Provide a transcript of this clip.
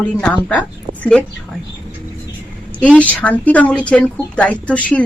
নামটা সিলেক্ট হয়। এই শান্তি গাঙ্গুলি ছিলেন খুব দায়িত্বশীল।